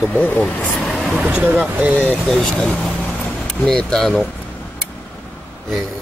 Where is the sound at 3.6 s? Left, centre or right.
Centre.